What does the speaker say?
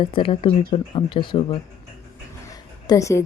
चला तुम्ही पण आमच्यासोबत. तसेच.